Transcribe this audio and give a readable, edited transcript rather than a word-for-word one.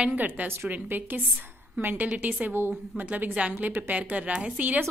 करता है स्टूडेंट पे, किस मेंटेलिटी से वो मतलब एग्जाम के लिए प्रिपेयर कर रहा है। सीरियस।